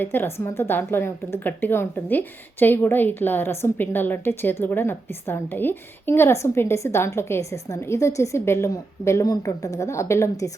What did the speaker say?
అయితే రసం అంతా దాంట్లోనే ఉంటుంది, గట్టిగా ఉంటుంది. చెయ్యి కూడా ఇట్లా రసం పిండాలంటే చేతులు కూడా నప్పిస్తూ ఉంటాయి. ఇంకా రసం పిండేసి దాంట్లోకి వేసేస్తున్నాను. ఇది వచ్చేసి బెల్లము ఉంటుంది కదా, ఆ బెల్లం.